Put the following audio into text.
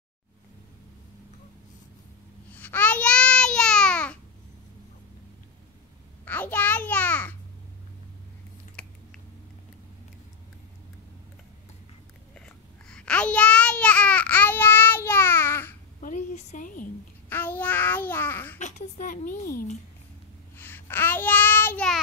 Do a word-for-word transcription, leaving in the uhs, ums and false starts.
Ayaya. Ayaya. Ayaya. Ayaya. What are you saying? Ayaya. What does that mean? Ayaya.